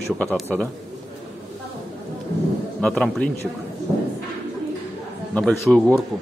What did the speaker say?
Еще кататься, да? На трамплинчик? На большую горку?